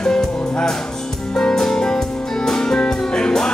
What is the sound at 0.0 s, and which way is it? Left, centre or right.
Music, centre.